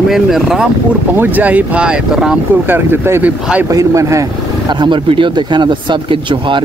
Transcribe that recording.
मैं रामपुर पहुंच जाही भाई, तो रामपुर का जितने भी भाई बहन मन है और हमारे वीडियो देखा ना तो सबके जोहार।